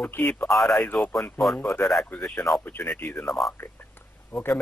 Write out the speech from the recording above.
To keep our eyes open for further acquisition opportunities in the market. Okay.